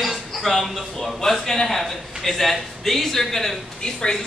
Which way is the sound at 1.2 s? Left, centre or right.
Centre.